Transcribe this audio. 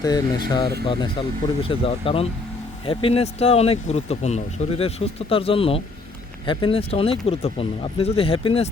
নেশার বা নেশার পরিবেশে যাওয়ার কারণ হ্যাপিনেসটা অনেক গুরুত্বপূর্ণ। শরীরের সুস্থতার জন্য হ্যাপিনেসটা অনেক গুরুত্বপূর্ণ। আপনি যদি হ্যাপিনেস